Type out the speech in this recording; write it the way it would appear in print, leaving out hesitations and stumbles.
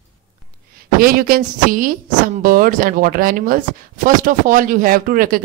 Here you can see some birds and water animals. First of all, you have to recognize